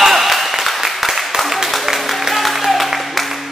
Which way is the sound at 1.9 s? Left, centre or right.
Centre.